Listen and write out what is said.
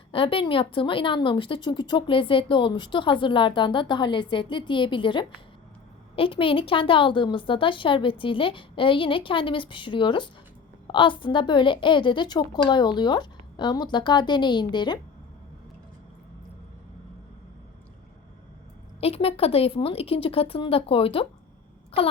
Benim yaptığıma inanmamıştı. Çünkü çok lezzetli olmuştu. Hazırlardan da daha lezzetli diyebilirim. Ekmeğini kendi aldığımızda da şerbetiyle yine kendimiz pişiriyoruz. Aslında böyle evde de çok kolay oluyor. Mutlaka deneyin derim. Ekmek kadayıfımın ikinci katını da koydum. Kalan